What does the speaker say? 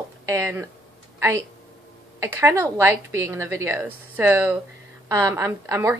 And I kind of liked being in the videos, so I'm working.